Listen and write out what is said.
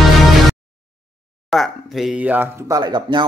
Bạn thì chúng ta lại gặp nhau.